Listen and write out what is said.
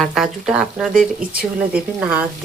আর কাজুটা আপনাদের ইচ্ছে হলে দেবেন, না।